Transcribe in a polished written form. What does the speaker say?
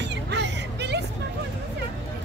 Bilis pa.